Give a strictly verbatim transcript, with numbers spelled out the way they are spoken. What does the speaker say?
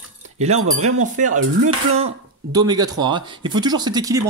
Et là, on va vraiment faire le plein d'oméga trois, hein. Il faut toujours cet équilibre.